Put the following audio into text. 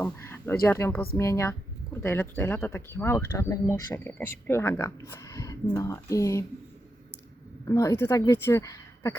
Lodziarnią pozmienia. Kurde, ile tutaj lata takich małych czarnych muszek, jakaś plaga. No i to tak, wiecie, tak.